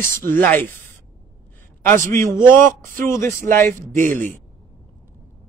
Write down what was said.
Life, as we walk through this life daily,